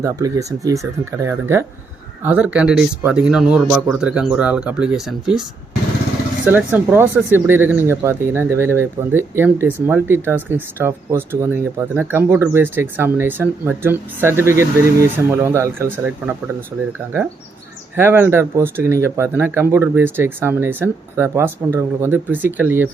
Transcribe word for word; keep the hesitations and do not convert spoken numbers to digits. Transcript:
Application fees எதுவும் கிடையாதுங்க. Other candidates பார்த்தீங்கன்னா நூறுரூபா கொடுத்துருக்காங்க ஒரு ஆளுக்கு application fees. Selection process எப்படி இருக்குன்னு நீங்கள் பார்த்தீங்கன்னா, இந்த வேலைவாய்ப்பு வந்து MTS multi tasking staff போஸ்ட்டுக்கு வந்து நீங்கள் பார்த்தீங்கன்னா computer based examination மற்றும் சர்டிஃபிகேட் வெரிஃபிகேஷன் மூலம் வந்து ஆட்கள் செலக்ட் பண்ணப்படுன்னு சொல்லியிருக்காங்க. ஹேவல்டர் போஸ்ட்டுக்கு நீங்கள் பார்த்தீங்கன்னா computer based examination, அதை பாஸ் பண்ணுறவங்களுக்கு வந்து பிசிக்கல்.